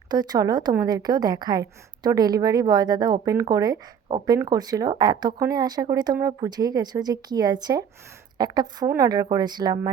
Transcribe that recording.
তো চলো তোমাদেরকেও দেখাই। তো ডেলিভারি বয় দাদা ওপেন করছিল। এতক্ষণে আশা করি তোমরা বুঝেই গেছো যে কি আছে। একটা ফোন অর্ডার করেছিলাম।